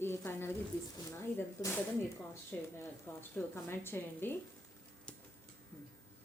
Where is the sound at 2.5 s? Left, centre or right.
Left.